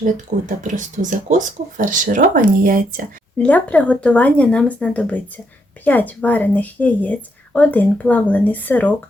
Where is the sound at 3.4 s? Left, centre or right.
Centre.